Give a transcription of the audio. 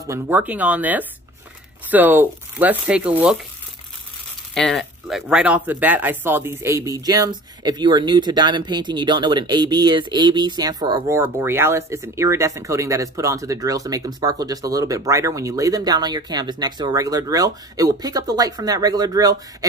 When working on this. So let's take a look. And like right off the bat, I saw these AB gems. If you are new to diamond painting, you don't know what an AB is. AB stands for Aurora Borealis. It's an iridescent coating that is put onto the drills to make them sparkle just a little bit brighter. When you lay them down on your canvas next to a regular drill, it will pick up the light from that regular drill and